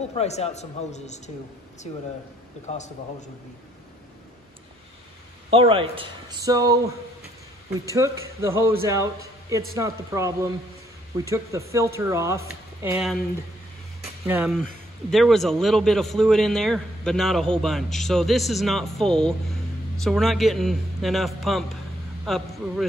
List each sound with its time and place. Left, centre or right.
0.1 s a man's voice: centre
5.5 s speech: centre
7.8 s a man's voice: centre
14.2 s a man's voice: centre